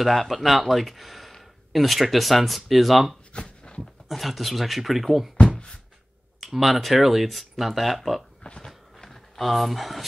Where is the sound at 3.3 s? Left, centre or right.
Left.